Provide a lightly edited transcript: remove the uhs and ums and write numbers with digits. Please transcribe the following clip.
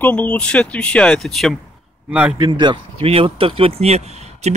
Лучше освещается, чем наш Бендерский. Мне вот так вот не... Тебе.